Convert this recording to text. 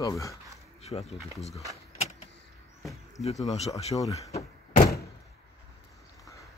Dobra, światło tylko zgasło. Gdzie to nasze asiory?